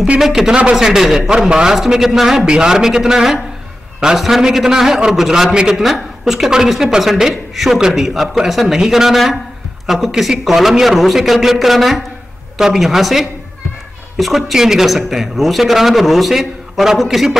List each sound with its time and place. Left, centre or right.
0.2 s a man's voice: centre
5.5 s a man's voice: centre